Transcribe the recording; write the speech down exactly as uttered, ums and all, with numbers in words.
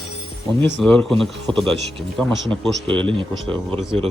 Вони за рахунок фотодатчиків. Та машина коштує, лінія коштує в рази.